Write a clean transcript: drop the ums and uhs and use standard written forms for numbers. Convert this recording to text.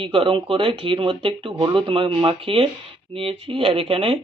গরম করে ঘির মধ্যে একটু হলুদ মাখিয়ে নিয়েছি। আর এখানে।